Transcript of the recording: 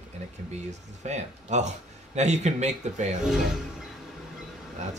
And it can be used as a fan. Oh, now you can make the fan. That's